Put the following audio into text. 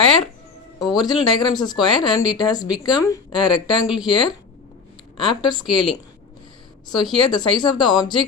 Original diagram is a square and it has become a rectangle here after scaling. So here the size of the object.